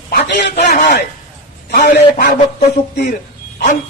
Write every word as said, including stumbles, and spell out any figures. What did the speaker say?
বাতিল করা হয়, তাহলে পার্বত্য চুক্তির।